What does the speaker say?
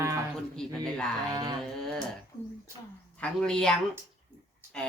ขอบคุณพี่เพิ่นหลายๆ เด้อ ทั้งเลี้ยง